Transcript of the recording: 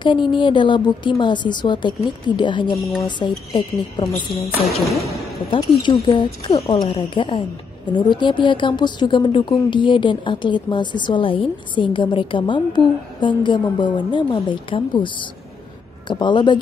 Ini adalah bukti mahasiswa teknik tidak hanya menguasai teknik permesinan saja, tetapi juga keolahragaan. Menurutnya pihak kampus juga mendukung dia dan atlet mahasiswa lain sehingga mereka mampu bangga membawa nama baik kampus. Kepala Bagian